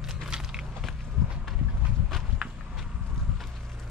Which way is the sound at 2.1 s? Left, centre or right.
Centre.